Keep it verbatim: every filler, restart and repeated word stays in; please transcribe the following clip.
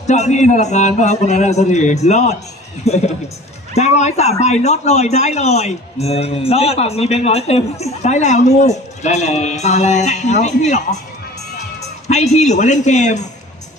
เจ้าที่ธนาคารป่ะครับคนนั้นนะสักที เลิศแบงค์ร้อยสามใบเลิศเลยได้เลย เออ เลิศ ฝั่งนี้แบงค์ร้อยเต็ม ได้แล้วลูก ได้แล้ว มาแล้ว ให้พี่เหรอ ให้พี่หรือว่าเล่นเกม